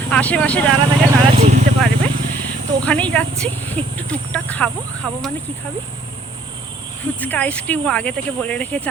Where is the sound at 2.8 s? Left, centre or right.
Centre.